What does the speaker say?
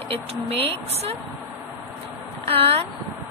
It makes an